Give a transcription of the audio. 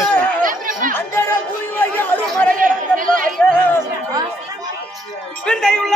விந்தையுள்ள.